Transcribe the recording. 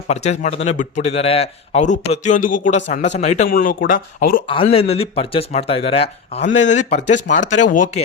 Purchase ಮಾಡೋದನ್ನೇ ಬಿಟ್ಬಿಟ್ಟಿದ್ದಾರೆ. ಅವರು ಪ್ರತಿಯೊಂದಿಗೂ ಕೂಡ ಸಣ್ಣ ಸಣ್ಣ ಐಟಮ್ಗಳನ್ನು ಕೂಡ ಅವರು ಆನ್ಲೈನಲ್ಲಿ ಪರ್ಚೇಸ್ ಮಾಡ್ತಾ ಇದ್ದಾರೆ. ಆನ್ಲೈನಲ್ಲಿ ಪರ್ಚೇಸ್ ಮಾಡ್ತಾರೆ, ಓಕೆ.